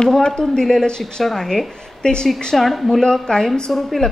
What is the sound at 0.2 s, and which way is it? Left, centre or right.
A woman's voice, left.